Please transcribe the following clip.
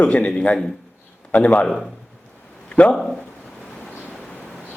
လိုဖြစ်နေပြီငါညီငါညီမတို့နော်။